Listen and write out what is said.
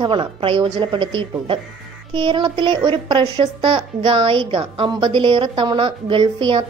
തവണ പ്രയോജനപ്പെടുത്തിയിട്ടുണ്ട്. കേരളത്തിലെ ഒരു പ്രശസ്ത ഗായിക 50-ലേറെ തവണ ഗൾഫ് യാത്ര.